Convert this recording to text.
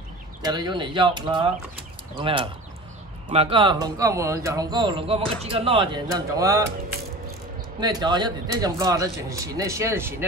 Ces lawv yuav niam yau no. Mas koj hluas nkauj mus cov hluas nkauj, hluas nkauj muab koj tsib koj noj ces nco ntsoov, nej cov nyob tim teb chaws Nplog no tseem sim nej siab sim nej.